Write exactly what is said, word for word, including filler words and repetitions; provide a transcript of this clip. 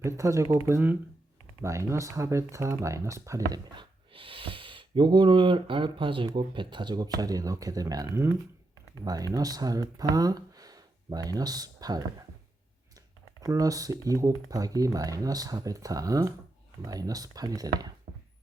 베타 제곱은 마이너스 사 베타 마이너스 팔이 됩니다. 요거를 알파 제곱 베타 제곱 자리에 넣게 되면 마이너스 알파 마이너스 팔 플러스 이 곱하기 마이너스 사 베타 마이너스 팔이 되네요.